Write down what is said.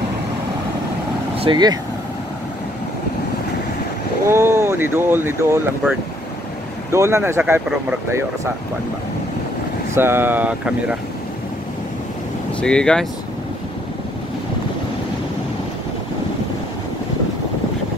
Sige. Oh, ni duol ang bird. Duol na na siya kay pero murag layo ra sa kuan ba sa camera. Sige guys.